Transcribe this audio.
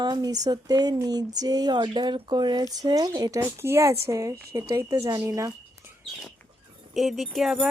মিশোতে নিজেই অর্ডার করেছে, এটা কি আছে সেটাই তো জানি না। এদিকে আবার।